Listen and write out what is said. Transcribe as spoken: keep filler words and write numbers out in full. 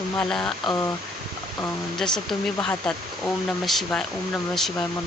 तुम्हाला जसं तुम्ही वाहतात ओम नमः शिवाय, ओम नमः शिवाय म्हणून.